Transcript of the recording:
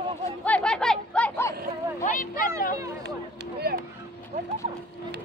Vai, vai, vai, vai, vai. Vai, Pedro.